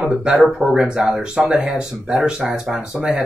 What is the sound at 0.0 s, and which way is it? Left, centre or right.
Speech, centre.